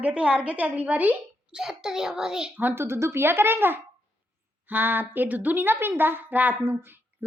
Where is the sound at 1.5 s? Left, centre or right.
Centre.